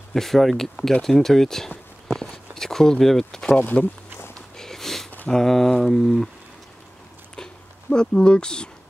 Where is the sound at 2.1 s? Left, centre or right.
Centre.